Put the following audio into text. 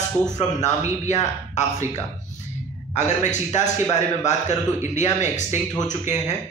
को from Namibia, Africa. अगर मैं चीतास के बारे में बात करूं तो इंडिया में एक्सटिंक्ट हो चुके हैं।